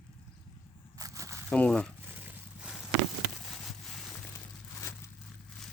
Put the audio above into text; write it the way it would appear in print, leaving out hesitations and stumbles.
Hamuna.